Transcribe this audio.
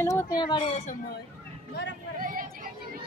त्यहाँबाट।